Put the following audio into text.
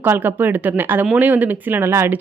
1/4 cup எடுத்திருந்தேன். அதை மூணையும் வந்து மிக்சியில் நல்லா அடிச்சு.